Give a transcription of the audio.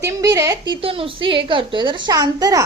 कोथिंबीर आहे ती तो नुसती हे करतोय, जर शांत राहा.